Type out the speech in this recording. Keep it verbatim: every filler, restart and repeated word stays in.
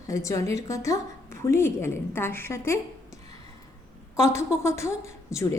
জলের কথা ভুলেই গেলেন, তার সাথে কথোপকথন জুড়ে।